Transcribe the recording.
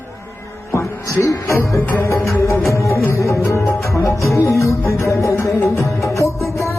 پنچھی اڈ گئے نیں، پنچھی اڈ گئے نیں، اڈ گئے۔